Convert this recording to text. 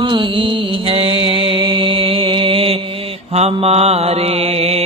ही है। हमारे।